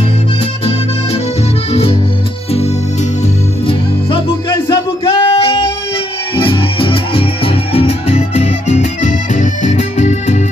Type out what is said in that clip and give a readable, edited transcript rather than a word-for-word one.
Sapucay, Sapucay.